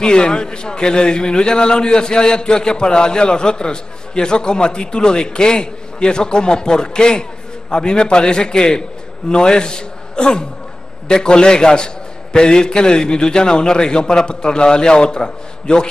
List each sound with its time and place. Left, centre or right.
0.0 s a man's voice: left